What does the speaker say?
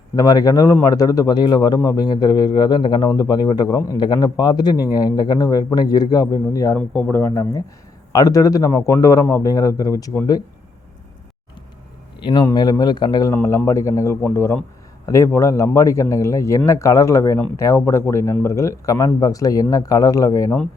இந்த மாதிரி கன்றுகளும் அடுத்தடுத்து பதிவில் வரும் அப்படிங்கிற தெரிவிக்கிறத இந்த கண்ணை வந்து பதிவிட்டுருக்கிறோம். இந்த கண்ணை பார்த்துட்டு நீங்கள் இந்த கன்று விற்பனைக்கு இருக்கா அப்படின்னு வந்து யாரும் கூப்பிட வேண்டாமுங்க. அடுத்தடுத்து நம்ம கொண்டு வரோம் அப்படிங்கிறத தெரிவித்து கொண்டு இன்னும் மேலும் மேலும் கன்றுகள் நம்ம லம்பாடி கன்றுகள் கொண்டு வரோம். அதே போல் லம்பாடி கன்றுகளில் என்ன கலரில் வேணும் தேவைப்படக்கூடிய நண்பர்கள் கமெண்ட் பாக்ஸில் என்ன கலரில் வேணும்.